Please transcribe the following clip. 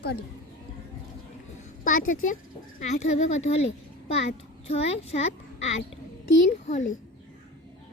করে। 5 আছে, 8 হবে কত হলে? 5, 6, 7, 8, 3 হলে।